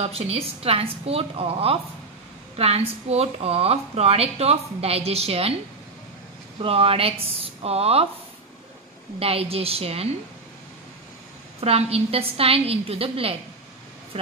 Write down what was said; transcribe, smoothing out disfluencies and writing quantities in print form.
Option is transport of product of digestion, products of digestion from intestine into the blood.